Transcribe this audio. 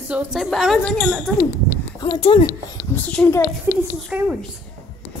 So excited, but I'm not done yet. I'm not done. I'm not done. I'm still trying to get like 50 subscribers.